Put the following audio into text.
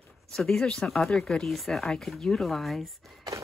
So these are some other goodies that I could utilize.